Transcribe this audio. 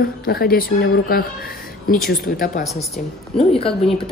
Находясь у меня в руках, не чувствует опасности. Ну и как бы не пытаюсь.